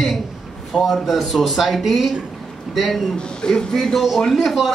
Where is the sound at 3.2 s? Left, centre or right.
Left.